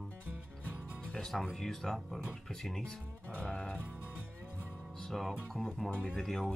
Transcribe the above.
First time I've used that, but it looks pretty neat. So coming from one of my videos